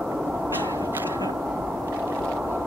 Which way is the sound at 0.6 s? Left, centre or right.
Right.